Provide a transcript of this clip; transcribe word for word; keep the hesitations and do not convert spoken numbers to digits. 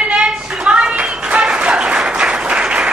And Shivani Kashyap.